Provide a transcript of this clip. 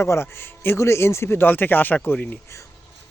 করা, এগুলো এনসিপি দল থেকে আশা করিনি।